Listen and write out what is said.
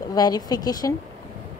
Verification.